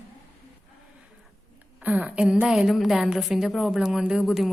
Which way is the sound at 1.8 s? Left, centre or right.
Right.